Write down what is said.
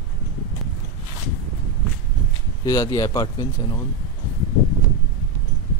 These are the apartments and all.